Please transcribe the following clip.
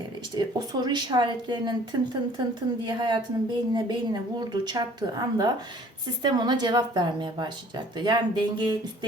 İşte o soru işaretlerinin tın tın tın tın diye hayatının beynine beynine vurduğu, çarptığı anda sistem ona cevap vermeye başlayacaktır. Yani denge.